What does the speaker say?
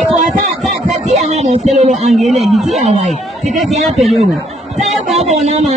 Tua ta ti ya ha mɔ selolo ange lɛ ji ti ya wai. Ti kɛ ti ya pele o. Ta i gbua gbɔ na ma